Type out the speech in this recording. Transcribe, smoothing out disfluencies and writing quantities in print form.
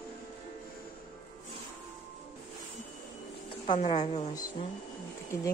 Понравилось, ну? Такие деньги.